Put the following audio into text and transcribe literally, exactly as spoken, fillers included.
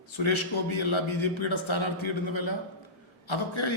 സുരേഷ് ഗോപി അല്ല B J പിയുടെ സ്ഥാനാർത്ഥി ഇടുന്ന വില, അതൊക്കെ.